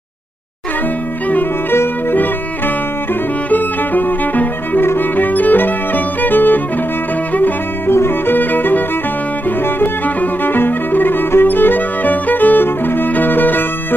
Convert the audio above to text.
(no speech)